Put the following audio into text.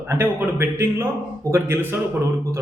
అంటే ఒకడు బెట్టింగ్లో ఒకటి గెలుస్తాడు, ఒకడు ఓడిపోతాడు.